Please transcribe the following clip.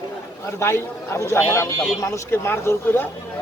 আর ভাই আবু জামাল এই মানুষকে মারধর করে।